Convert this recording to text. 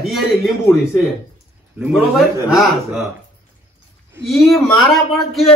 હિયરી લીંબુડી છે. બરોબર? હા. ઈ મારા પડખે.